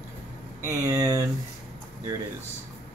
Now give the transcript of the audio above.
And there it is.